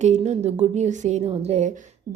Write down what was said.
ಇನ್ನೊಂದು good news ಏನು ಅಂದರೆ,